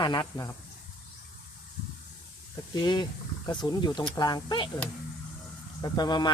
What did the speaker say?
นัดนะครับ ตะกี้กระสุนอยู่ตรงกลางเป๊ะเลย ไปไปมา